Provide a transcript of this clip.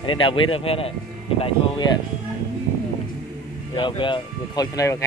នេះដាវីតភេទខ្ញុំដាក់ឈ្មោះវាខូចភ្នែក។